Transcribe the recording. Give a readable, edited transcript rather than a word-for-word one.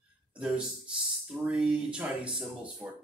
There's three Chinese symbols for it.